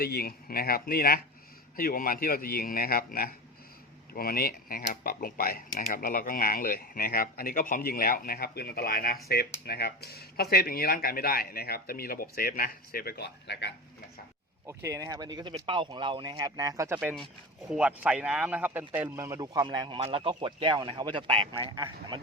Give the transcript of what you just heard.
จะยิงนะครับ นี่นะให้อยู่ประมาณที่เราจะยิงนะครับนะ ประมาณนี้นะครับ ปรับลงไปนะครับ แล้วเราก็ง้างเลยนะครับ อันนี้ก็พร้อมยิงแล้วนะครับปืนอันตรายนะ safe นะครับ ถ้า safe อย่างนี้ร่างกายไม่ได้นะครับ จะมีระบบ safe นะ safe ไปก่อนแล้วกันนะครับ โอเคนะครับ อันนี้ก็จะเป็นเป้าของเรานะครับนะ ก็จะเป็นขวดใส่น้ำนะครับเต็มๆมันมาดูความแรงของมันแล้วก็ขวดแก้วนะครับ ว่าจะแตกไหมอ่ะเดี๋ยวมาดู